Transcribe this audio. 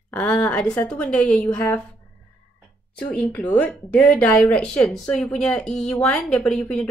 Ada satu benda yang you have to include, the direction. So you punya E1 daripada you punya.